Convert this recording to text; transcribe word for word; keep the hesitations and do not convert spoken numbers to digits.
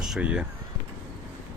Ще є.